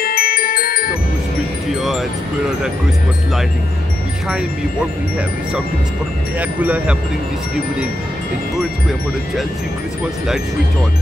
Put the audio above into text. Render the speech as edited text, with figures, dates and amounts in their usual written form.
Here and Spirit and Christmas lighting. Behind me, what we have is something spectacular happening this evening in Bird Square for the Chelsea Christmas light switch on.